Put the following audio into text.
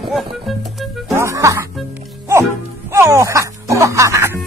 Oh. Oh. Oh.